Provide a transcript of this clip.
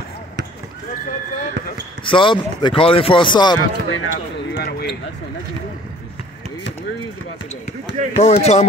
Sub. They're calling for a sub. You gotta wait. Where are you about to go? Throwing time.